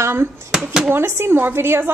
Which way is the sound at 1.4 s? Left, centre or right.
Right.